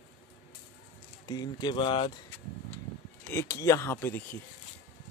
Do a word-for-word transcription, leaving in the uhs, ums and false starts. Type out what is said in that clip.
तीन के बाद एक यहाँ पे देखिए।